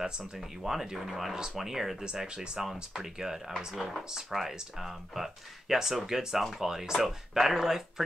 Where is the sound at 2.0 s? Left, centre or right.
Right.